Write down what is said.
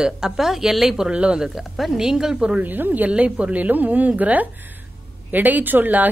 அப்ப எல்லை பொருள்ல வந்திருக்கு. அப்ப நீங்கள் பொருளிலும் எல்லை பொருளிலும் உங்கிற இடைச்சொல்லாக.